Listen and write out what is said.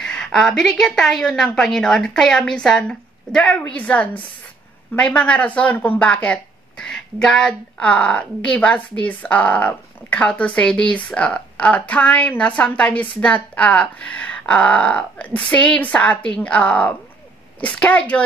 Binigyan tayo ng Panginoon, kaya minsan, there are reasons. May mga rason kung bakit God give us this, how to say this, time na sometimes it's not same sa ating schedule.